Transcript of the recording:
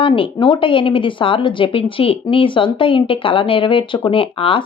108 సార్లు జపించి నీ సొంత ఇంటి కల నెరవేర్చుకునే ఆ.